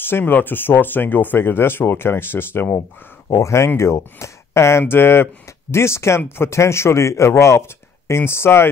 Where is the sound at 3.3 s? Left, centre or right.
Left.